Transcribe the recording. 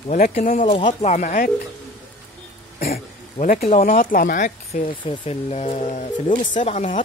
ولكن أنا لو هطلع معاك، ولكن لو أنا هطلع معاك في اليوم السابع أنا.